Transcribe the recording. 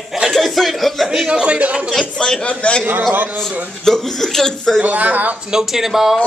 I can't say her name. He gonna say the I can't say her name. No, you can't say her name. No tennis ball.